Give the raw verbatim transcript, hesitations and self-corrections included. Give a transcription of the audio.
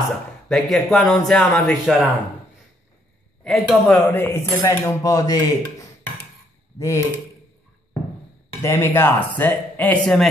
Perché qua non siamo al ristorante. E dopo si prende un po' di, di demigasse e si mette.